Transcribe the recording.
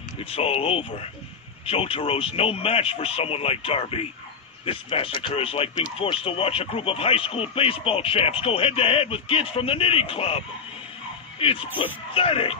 It's all over. Jotaro's no match for someone like Darby. This massacre is like being forced to watch a group of high school baseball champs go head-to-head with kids from the Knitting Club. It's pathetic!